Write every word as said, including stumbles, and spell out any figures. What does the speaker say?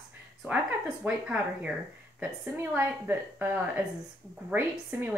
So I've got this white powder here that simulate that uh, is great simulation.